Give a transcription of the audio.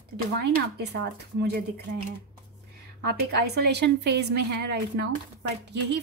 तो डिवाइन आपके साथ मुझे दिख रहे हैं। आप एक आइसोलेशन फेज में हैं right now, but यही।